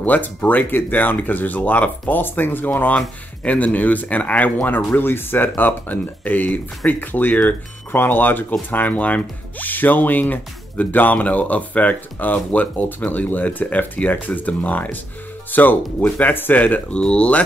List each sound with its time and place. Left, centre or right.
0.0 s speech: left
16.9 s speech: left